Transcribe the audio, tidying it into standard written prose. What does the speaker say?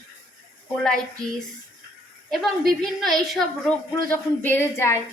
Colitis এবং বিভিন্ন এইসব রোগগুলো যখন বেড়ে যায়।